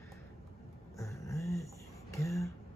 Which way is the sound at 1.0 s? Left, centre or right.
Centre.